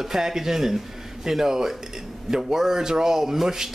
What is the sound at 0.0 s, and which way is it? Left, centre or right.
Speech, centre.